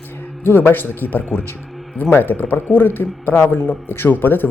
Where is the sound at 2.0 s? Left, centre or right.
Left.